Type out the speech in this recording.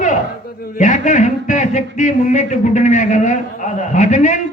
ಯಾಕಂದ್ರೆ ಅಂತ ಶಕ್ತಿ ಮುಮ್ಮೆಟ್ಟಿ ಗುಡ್ಡನ ಮ್ಯಾಗದ. 18.